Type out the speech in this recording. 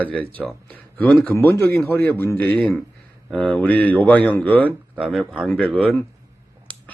가지가 있죠. 그건 근본적인 허리의 문제인 우리 요방형근, 그다음에 광배근,